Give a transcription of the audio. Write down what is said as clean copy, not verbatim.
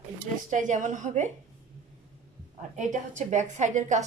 ড্রেসটাই যেমন হবে। আর এটা হচ্ছে ব্যাক সাইডের কাজ।